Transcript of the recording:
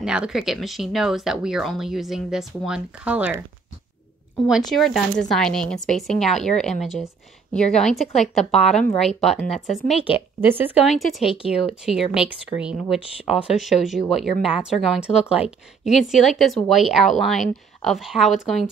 Now the Cricut machine knows that we are only using this one color. Once you are done designing and spacing out your images, you're going to click the bottom right button that says Make It. This is going to take you to your make screen, which also shows you what your mats are going to look like. You can see like this white outline of how it's going